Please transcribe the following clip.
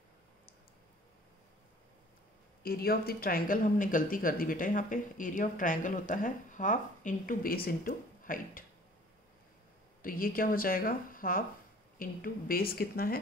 Area of the triangle हमने गलती कर दी बेटा, यहाँ पे area of triangle होता है half into base into height. तो ये क्या हो जाएगा, half into base कितना है?